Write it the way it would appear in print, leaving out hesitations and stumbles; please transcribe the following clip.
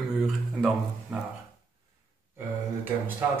De muur en dan naar de thermostaat.